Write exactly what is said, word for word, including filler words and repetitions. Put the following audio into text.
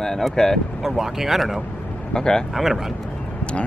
Then, okay. Or walking, I don't know. Okay. I'm gonna run. All